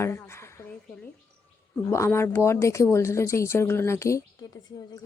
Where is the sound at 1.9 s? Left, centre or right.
Centre.